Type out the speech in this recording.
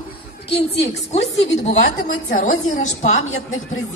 В кінці екскурсії відбуватиметься розіграш пам'ятних призів.